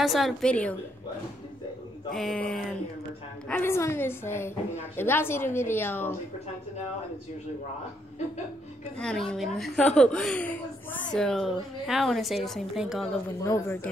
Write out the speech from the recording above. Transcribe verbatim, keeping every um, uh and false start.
I saw the video, and I just wanted to say, if y'all see the video, Pretend to know, and it's usually wrong. I don't even know. So I want to say the same thing all over and over again.